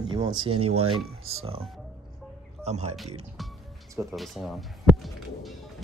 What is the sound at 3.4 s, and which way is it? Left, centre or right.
Music, centre.